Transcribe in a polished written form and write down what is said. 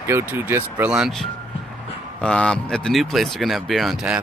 Go to just for lunch. At the new place, they're gonna have beer on tap.